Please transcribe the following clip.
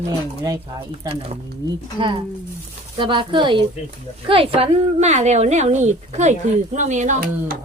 แม่อยู่ไรขาอีตาหน่อยนี้ ค่ะ แต่ว่าเคยฝันมาแล้วแนวนี้เคยถือเนาะแม่เนาะ เออ